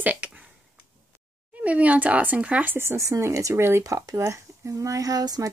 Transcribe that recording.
Music. Moving on to arts and crafts, this is something that's really popular in my house. My